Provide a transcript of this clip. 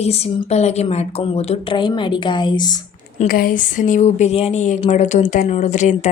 ಸಿಂಪಲಾಗಿ ಮಾಡ್ಕೊಬೋದು, ಟ್ರೈ ಮಾಡಿ ಗಾಯ್ಸ್. ಗೈಸ್, ನೀವು ಬಿರಿಯಾನಿ ಹೇಗೆ ಮಾಡೋದು ಅಂತ ನೋಡಿದ್ರಿ ಅಂತ.